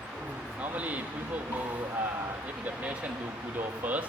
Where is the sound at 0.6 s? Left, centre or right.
Right.